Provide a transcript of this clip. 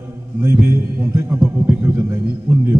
नैबे अन्थाइ खाम्फाखौ बेखेवजेननायनि उननि।